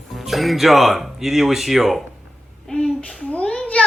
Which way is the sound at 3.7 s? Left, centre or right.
Left.